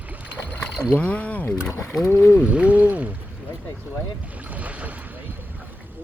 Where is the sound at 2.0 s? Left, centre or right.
Left.